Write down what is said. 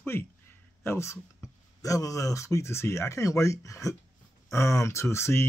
Sweet. That was sweet to see. I can't wait to see.